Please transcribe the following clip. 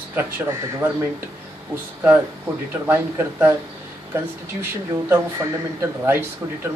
Structure of the government, उसका को determine करता है। कॉन्स्टिट्यूशन जो होता है, वो फंडामेंटल राइट्स को डिटरमाइन।